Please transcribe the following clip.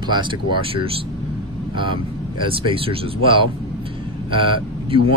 Plastic washers as spacers as well. You